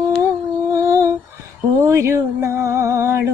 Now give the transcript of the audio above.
ഒരു നാളും.